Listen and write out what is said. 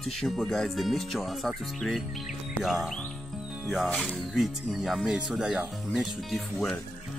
Teaching you guys the mixture as how to spray your wheat in your maize so that your maize will give well.